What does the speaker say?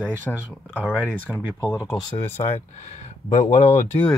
Already, it's going to be political suicide. But what I'll do